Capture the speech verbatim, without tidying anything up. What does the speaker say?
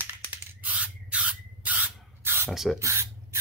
That's it.